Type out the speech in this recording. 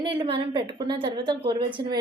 నీళ్ళు మనం పెట్టుకున్న తర్వాత గోరువెచ్చని.